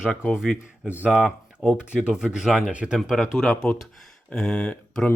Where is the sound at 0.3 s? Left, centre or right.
Centre.